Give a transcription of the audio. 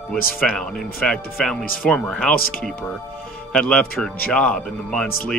Was found. In fact, the family's former housekeeper had left her job in the months leading